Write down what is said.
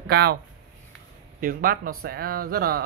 Cao. Tiếng bass nó sẽ rất là.